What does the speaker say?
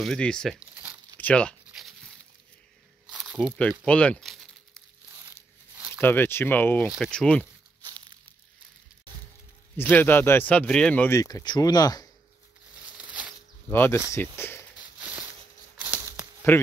Vidi se pčela. Skupljaju polen. Šta već ima u ovom kačunu. Izgleda da je sad vrijeme ovih kačuna. 21.